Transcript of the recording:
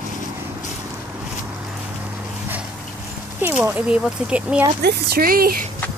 He won't be able to get me up this tree.